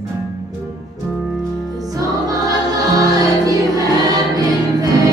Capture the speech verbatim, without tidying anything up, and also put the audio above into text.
'Cause all my life you have been